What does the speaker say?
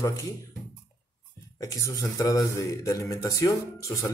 Aquí sus entradas de alimentación, su salida.